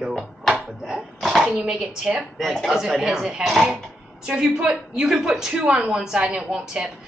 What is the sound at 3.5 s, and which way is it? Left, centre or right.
Speech, centre.